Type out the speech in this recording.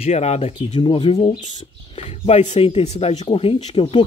Gerada aqui de 9 volts, vai ser a intensidade de corrente, que eu estou